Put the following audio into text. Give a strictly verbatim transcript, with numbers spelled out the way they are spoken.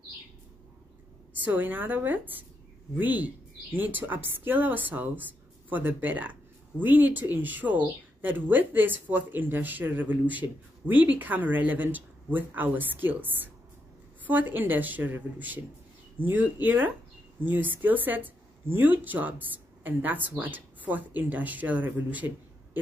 So in other words, we need to upskill ourselves for the better. We need to ensure that with this fourth industrial revolution, we become relevant with our skills. Fourth industrial revolution, new era, new skill sets, new jobs, and that's what fourth industrial revolution.